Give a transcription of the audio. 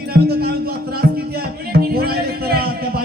नाही तर काय तुला त्रास किती आहे? पोरायले त्रास त्या.